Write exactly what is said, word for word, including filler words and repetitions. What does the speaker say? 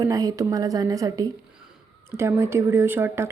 आहे तुम्हाला जाण्यासाठी, त्यामुळे ते व्हिडिओ शॉर्ट टाक.